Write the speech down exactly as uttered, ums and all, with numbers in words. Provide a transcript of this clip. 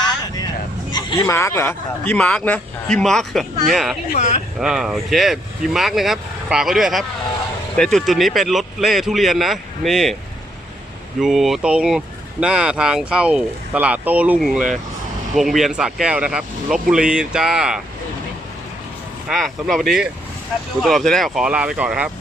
พี่มาร์กเหรอ พี่มาร์กนะ พี่มาร์กเหรอเนี่ยเหรอ อ่าโอเค พี่มาร์กนะครับ ฝากไว้ด้วยครับ แต่จุดจุดนี้เป็นรถเล่ทุเรียนนะ นี่ อยู่ตรงหน้าทางเข้าตลาดโต้รุ่งเลย วงเวียนสระแก้วนะครับลพบุรีจ้า อ่ะสำหรับวันนี้ คุณตลอด Channel ขอลาไปก่อนครับ